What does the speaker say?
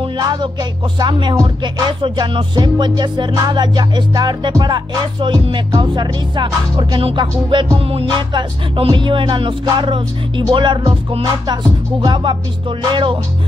Un lado, que hay cosas mejor que eso. Ya no se puede hacer nada, ya es tarde para eso. Y me causa risa porque nunca jugué con muñecas. Lo mío eran los carros y volar los cometas. Jugaba pistolero.